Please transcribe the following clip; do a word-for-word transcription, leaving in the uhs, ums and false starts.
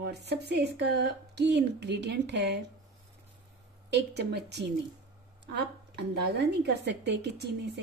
और सबसे इसका की इंग्रेडिएंट है एक चम्मच चीनी। आप अंदाज़ा नहीं कर सकते कि चीनी से।